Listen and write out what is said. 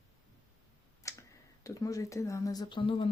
Тут може йти, да, незапланована.